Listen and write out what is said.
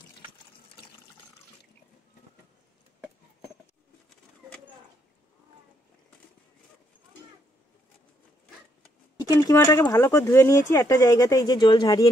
Chicken কিমাটাকে ভালো করে ধুয়ে নিয়েছি একটা জায়গাতে, এই যে জল ঝারিয়ে।